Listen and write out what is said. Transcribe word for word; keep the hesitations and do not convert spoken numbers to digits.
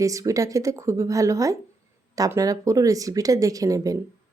রেসিপিটা খেতে খুবই ভালো হয়, তা আপনারা পুরো রেসিপিটা দেখে নেবেন।